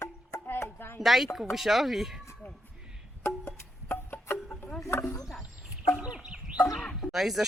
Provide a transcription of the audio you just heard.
Hej, daj. Daj Kubusiowi. No i ze